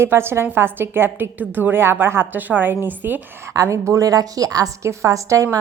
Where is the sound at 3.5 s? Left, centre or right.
Right.